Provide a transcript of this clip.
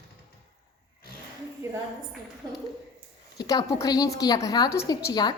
Градусником. Яка по-українськи як градусник чи як?